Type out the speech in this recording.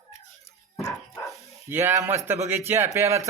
या मस्त बघे चहा प्यायला.